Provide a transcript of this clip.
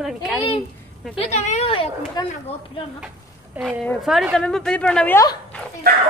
Sí. Yo también voy a comprar una GoPro, ¿no? Fabri, ¿también va a pedir para Navidad? Sí.